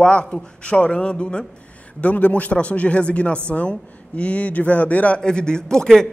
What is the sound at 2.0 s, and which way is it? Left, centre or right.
Speech, left.